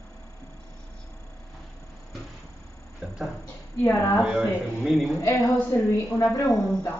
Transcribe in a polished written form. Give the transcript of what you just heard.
Ya está. Y ahora hace Voy a ver un mínimo. José Luis, una pregunta.